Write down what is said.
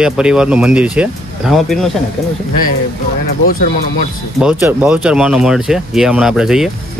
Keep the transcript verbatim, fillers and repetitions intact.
પરિવારનું મંદિર છે, રામાપીરનું છે ને, કેનું છે? નહીં, એના બહુચરમાનો મઠ છે. બહુચર બહુચર માનો મઠ છે, એ હમણાં આપણે જઈએ.